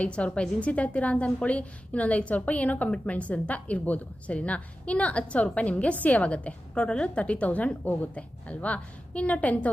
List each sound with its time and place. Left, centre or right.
0.0 s a woman's voice: left